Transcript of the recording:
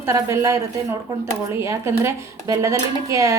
ಥರ ಬೆಲ್ಲ ಇರುತ್ತೆ, ನೋಡ್ಕೊಂಡು ತಗೊಳ್ಳಿ. ಯಾಕಂದರೆ ಬೆಲ್ಲದಲ್ಲಿನೂ.